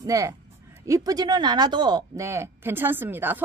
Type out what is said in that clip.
네, 이쁘지는 않아도 네, 괜찮습니다.